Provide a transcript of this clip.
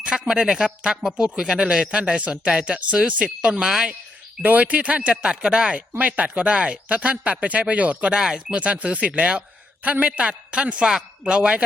ทักมาได้เลยครับ ทักมาพูดคุยกันได้เลย ท่านใดสนใจจะซื้อสิทธิ์ต้นไม้ โดยที่ท่านจะตัดก็ได้ ไม่ตัดก็ได้ ถ้าท่านตัดไปใช้ประโยชน์ก็ได้ เมื่อท่านซื้อสิทธิ์แล้ว ท่านไม่ตัดท่านฝากเราไว้ก็